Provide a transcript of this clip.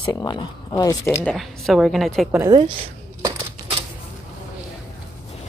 One. Oh, it's in there. So we're gonna take one of this.